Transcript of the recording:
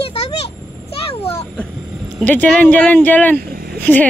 Tapi cewek. Udah jalan, jalan, jalan.